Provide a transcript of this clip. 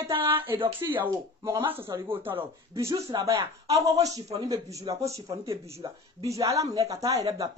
Taara Eudoxie Yao, mɔgɔ ma sɔsɔli k'o tɔ la. Bijou Siraba yan, aw ko ko chiffon bɛ Bijou la, ko chiffon tɛ Bijou la. Bijou ala minɛ ka taa yɛrɛ bila.